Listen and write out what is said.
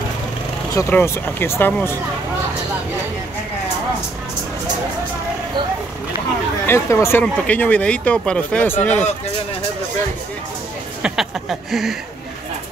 Nosotros aquí estamos. Este va a ser un pequeño videíto para ustedes, señores.